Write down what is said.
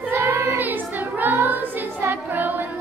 Third is the roses that grow in